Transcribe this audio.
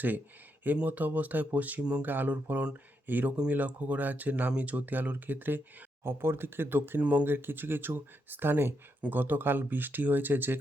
এমতো অবস্থায় পশ্চিমবঙ্গে আলুর ফলন এইরকমই লক্ষ্য করা যাচ্ছে নামি জ্যোতি আলুর ক্ষেত্রে। অপরদিকে দক্ষিণবঙ্গের কিছু কিছু স্থানে গতকাল বৃষ্টি হয়েছে, যে।